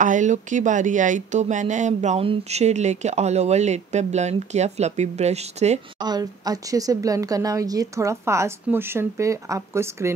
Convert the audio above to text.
I look की बारी आई तो मैंने ब्राउन शेड लेके all over lid पे ब्लेंड किया फ्लफी ब्रश से और अच्छे से ब्लेंड करना। ये थोड़ा फास्ट मोशन पे आपको स्क्रीन।